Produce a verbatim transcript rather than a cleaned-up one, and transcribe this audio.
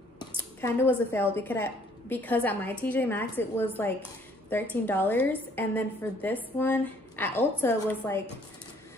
Kind of was a fail because at, because at my T J Maxx it was like thirteen dollars, and then for this one at Ulta was like